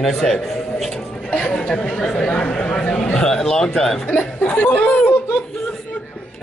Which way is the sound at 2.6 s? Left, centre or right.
Left.